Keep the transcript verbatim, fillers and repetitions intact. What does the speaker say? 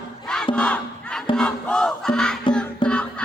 ดำรงคู่ฟ้าหนึ่งสอง